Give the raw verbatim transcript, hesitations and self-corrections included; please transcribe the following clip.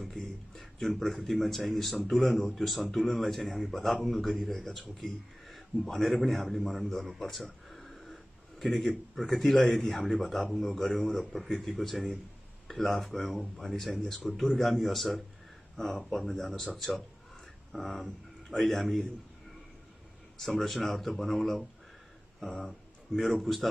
कि जुन प्रकृतिमा चाहिने सन्तुलन हो, त्यो सन्तुलनलाई चाहिँ हामी भताभुङ्ग गरिरहेका छौँ कि भनेर पनि हामीले मनन गर्नुपर्छ। किनकि प्रकृतिलाई यदि हामीले भताभुङ्ग गऱ्यौँ र प्रकृतिको चाहिँ खिलाफ गयौँ भने चाहिँ यसको दूरगामी असर पर्न जान सक्छ। अहिले हामी संरचनाहरू त बनाउलाौँ, मेरो पुस्ता।